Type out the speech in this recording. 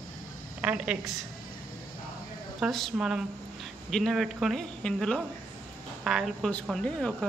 And eggs. First మనం గిన్నె పెట్టుకొని ఇందులో ఆయిల్ పోసుకోండి. ఒక